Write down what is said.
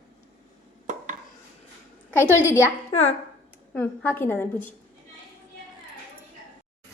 ಕೈ ತೊಳೆದಿದ್ಯಾ? ಹಾಂ. ಹ್ಞೂ, ಹಾಕಿ ನಾನು ಪೂಜಿ.